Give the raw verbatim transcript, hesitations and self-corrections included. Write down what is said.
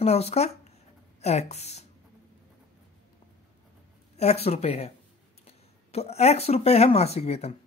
कितना उसका? X, x रुपए है। तो एक्स रुपए है मासिक वेतन।